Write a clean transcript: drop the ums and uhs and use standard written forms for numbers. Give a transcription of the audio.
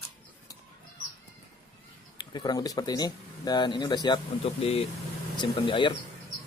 Oke, kurang lebih seperti ini, dan ini udah siap untuk disimpan di air.